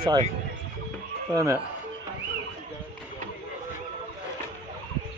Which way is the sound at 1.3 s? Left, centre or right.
Centre.